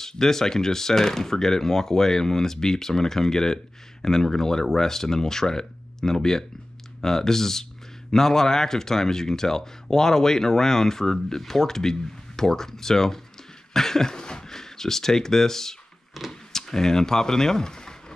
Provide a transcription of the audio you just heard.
This I can just set it and forget it and walk away, and when this beeps, I'm gonna come get it, and then we're gonna let it rest, and then we'll shred it, and that'll be it. This is not a lot of active time, as you can tell. A lot of waiting around for pork to be pork. So just take this and pop it in the oven.